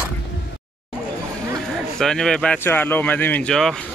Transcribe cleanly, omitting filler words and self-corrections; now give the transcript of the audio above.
So anyway, بچه ها، الان اومدیم اینجا.